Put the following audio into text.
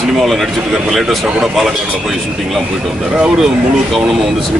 சினிமாவில் நடிச்சிட்டு இருக்காரு. லேட்டஸ்ட்டாக கூட பாலக்காட்டில் போய் ஷூட்டிங்லாம் போயிட்டு வந்தார். அவர் முழு கவனமும் வந்து சினிமா.